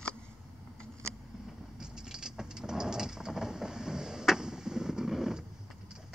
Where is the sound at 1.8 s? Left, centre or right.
Centre.